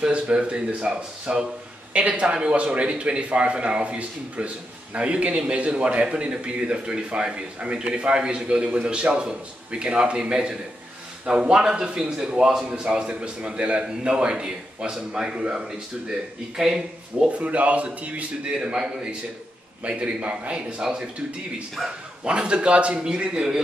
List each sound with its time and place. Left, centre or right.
0.0 s a man's voice: right
17.4 s speech: right
22.2 s a man's voice: right